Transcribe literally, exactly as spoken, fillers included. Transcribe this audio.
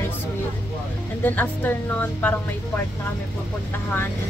Wheel. And then after nun, parang may part na kami pupuntahan.